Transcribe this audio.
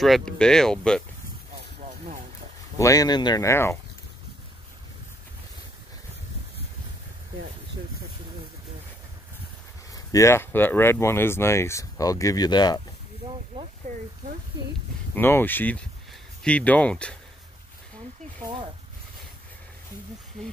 Shred the bale, but Oh, well, no, but laying in there now. Yeah, you should have took it a little bit. Yeah, that red one is nice. I'll give you that. You don't look very perky. No, he don't. 24. He's asleep.